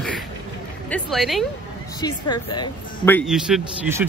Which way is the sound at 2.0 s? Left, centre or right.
Centre.